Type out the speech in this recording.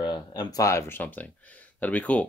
M5 or something. That'd be cool.